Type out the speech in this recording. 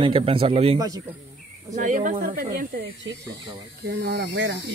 Tienen que pensarla bien. Va, chico. Nadie va a estar pendiente de Chico. Que no ahora afuera.